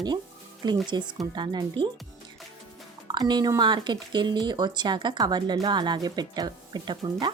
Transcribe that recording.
Clean చేసుకుంటానండి. నేను మార్కెట్కి వెళ్ళి వచ్చాక కవర్లలో అలాగే పెట్టకుండా.